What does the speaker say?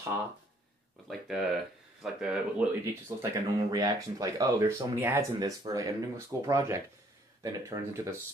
With it just looks like a normal reaction to like, oh, there's so many ads in this for like a new school project. Then it turns into the